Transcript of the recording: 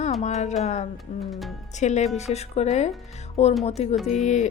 আমার ছেলে বিশেষ করে ওর মতিগতি।